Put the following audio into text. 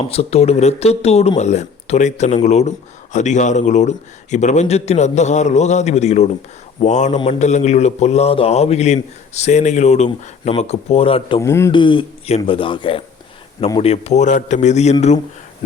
மாம்சத்தோடும் இரத்தத்தோடும் அல்ல, துரைத்தனங்களோடும் அதிகாரங்களோடும் இப்பிரபஞ்சத்தின் அந்தகார லோகாதிபதிகளோடும் வான மண்டலங்களில் உள்ள பொல்லாத ஆவிகளின் சேனைகளோடும் நமக்கு போராட்டம் உண்டு என்பதாக. நம்முடைய போராட்டம் எது என்றும்